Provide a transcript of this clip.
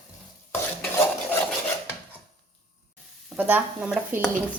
അപ്പോൾ ദാ നമ്മുടെ ഫില്ലിങ്സ്.